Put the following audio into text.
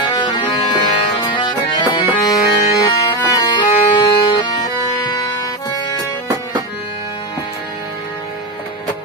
(no speech)